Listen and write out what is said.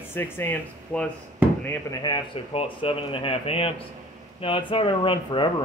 6 amps plus an amp and a half, so call it 7.5 amps. Now it's not going to run forever.